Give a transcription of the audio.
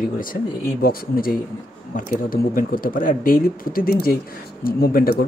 করেছে, এই বক্স অনুযায়ী মার্কেট হয়তো মুভমেন্ট করতে পারে। আর ডেইলি প্রতিদিন যেই মুভমেন্টটা করবে।